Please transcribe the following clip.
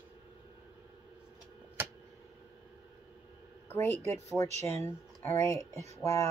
Great good fortune. All right. Wow.